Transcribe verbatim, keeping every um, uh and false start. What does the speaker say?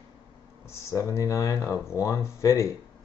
seventy-nine of one fifty.